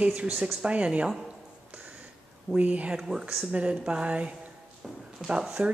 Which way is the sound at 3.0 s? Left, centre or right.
Centre.